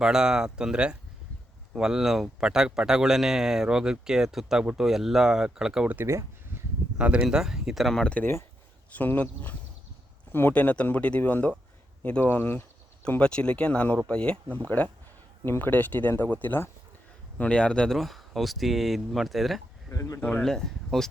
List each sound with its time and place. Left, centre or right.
0.0 s a man's voice: centre
6.1 s a sound: right
7.0 s a man's voice: centre
8.9 s speech: left
13.1 s speech: centre
15.4 s speech: left
17.9 s speech: centre
19.9 s speech: left
20.2 s speech: centre